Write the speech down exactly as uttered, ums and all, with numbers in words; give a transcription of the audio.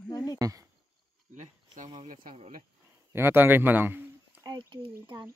Le sang ma le sang ro le. Enga tan gai hmanang. Ai tui dan.